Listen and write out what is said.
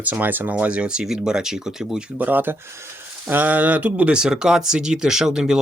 Це мається на увазі оці відбирачі, котрі будуть відбирати. Тут буде сіркат сидіти, ще один.